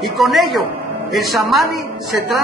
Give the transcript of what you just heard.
Y con ello, el Samani se